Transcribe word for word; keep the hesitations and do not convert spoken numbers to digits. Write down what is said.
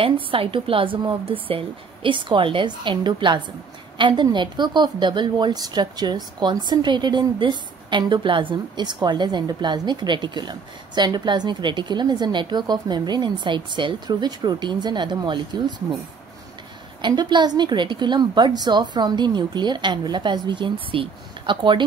Dense cytoplasm of the cell is called as endoplasm, and the network of double-walled structures concentrated in this endoplasm is called as endoplasmic reticulum. So endoplasmic reticulum is a network of membrane inside cell through which proteins and other molecules move. Endoplasmic reticulum buds off from the nuclear envelope, as we can see. According